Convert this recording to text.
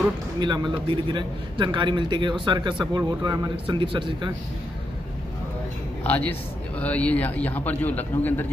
मिला, मतलब धीरे धीरे जानकारी मिलती गई और सर का सपोर्ट बहुत रहा हमारे संदीप सर जी का। आज इस ये यहाँ पर जो लखनऊ के अंदर।